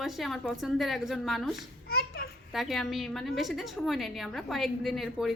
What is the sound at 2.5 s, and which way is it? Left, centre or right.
A woman's voice, centre.